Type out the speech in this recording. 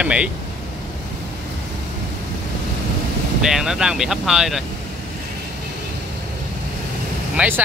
Mỹ. Đèn nó đang bị hấp hơi rồi. Máy xăng.